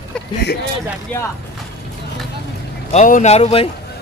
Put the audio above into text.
ઓ નારુભાઈ.